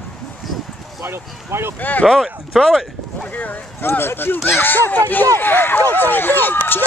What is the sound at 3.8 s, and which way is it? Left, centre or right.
Speech, left.